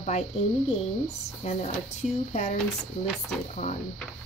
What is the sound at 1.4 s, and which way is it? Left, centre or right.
Speech, left.